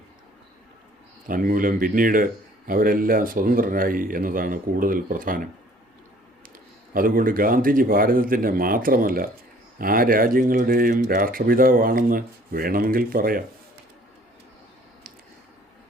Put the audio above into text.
തന്മൂലം പിന്നീട് അവരെല്ലാം സ്വതന്ത്രരായി എന്നതാണ് കൂടുതൽ പ്രധാനം. അതുകൊണ്ട് ഗാന്ധിജി ഭാരതത്തിന്റെ മാത്രമല്ല, ആ രാജ്യങ്ങളുടെയും രാഷ്ട്രപിതാവാണെന്ന് വേണമെങ്കിൽ പറയാം.